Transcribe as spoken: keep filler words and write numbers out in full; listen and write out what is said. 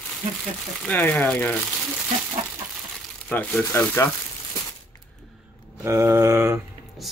Nie, nie, nie. Tak, to jest L K. Eee,